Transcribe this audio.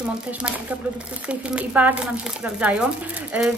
Szymon też ma kilka produktów z tej firmy i bardzo nam się sprawdzają.